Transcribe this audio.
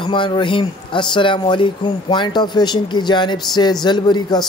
रहीम। अस्सलाम वालेकुम। Point of fashion की जानिब से ज़लबरी का।